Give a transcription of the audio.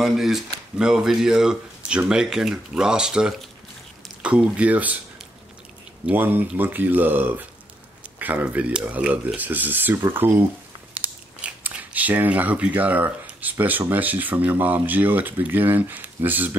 Monday's mail video, Jamaican Rasta, cool gifts, one monkey love kind of video. I love this. This is super cool. Shannon, I hope you got our special message from your mom, Jill, at the beginning. And this has been